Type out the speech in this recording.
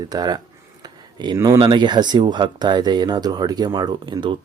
ಇನ್ನೂ ನನಗೆ ಹಸಿವು ಆಗ್ತಾ ಇದೆ, ಏನಾದರೂ ಅಡುಗೆ ಮಾಡು ಎಂದು.